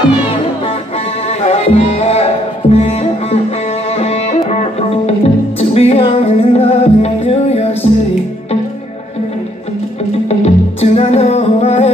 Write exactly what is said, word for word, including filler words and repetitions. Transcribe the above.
To be young and in love in New York City. Do not know who I